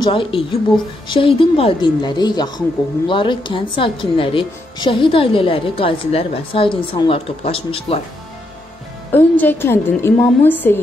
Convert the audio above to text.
Tuncay Eyyubov, şəhidin valideynləri, yaxın qohumları, kənd sakinləri, şəhid ailələri, qazilər və sair insanlar toplaşmışdılar. Öncə kəndin imamı Seyid